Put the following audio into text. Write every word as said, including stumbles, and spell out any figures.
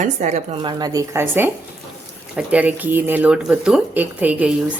સારા પ્રમાણમાં દેખાશે. અત્યારે ઘી ને લોટ બધું એક થઈ ગયું છે.